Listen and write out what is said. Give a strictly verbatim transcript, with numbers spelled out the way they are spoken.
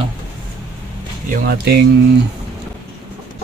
Yung ating.